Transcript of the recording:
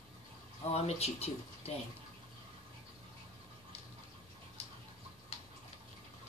Oh, I'm itchy too. Dang.